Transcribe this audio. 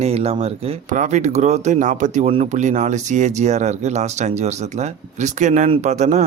இல்லாமல் இருக்குது. Profit growth 41.4 CAGR இருக்குது லாஸ்ட் 5 வருஷத்தில். ரிஸ்க் என்னன்னு பார்த்தோன்னா,